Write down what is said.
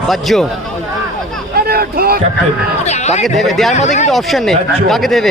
বাহ্য। ক্যাপ্টেন। কাকে দেবে? দেওয়ার মধ্যে কিন্তু অপশন নেই, কাকে দেবে?